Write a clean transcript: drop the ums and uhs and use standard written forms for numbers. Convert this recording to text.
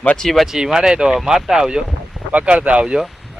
મચ્છી બચ્છી મળે તો મારતા આવજો, પકડતા આવજો.